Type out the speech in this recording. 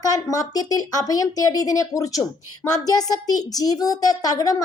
മദ്യത്തിൽ അഭയം തേടിയതിനെക്കുറിച്ചും മദ്യാസക്തി ജീവിതത്തെ തകിടം.